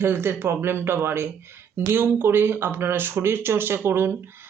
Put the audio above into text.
হেলথের প্রবলেমটা বাড়ে। নিয়ম করে আপনারা শরীরচর্চা করুন।